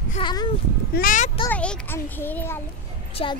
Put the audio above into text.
मैं तो एक अंधेरे वाले जगह।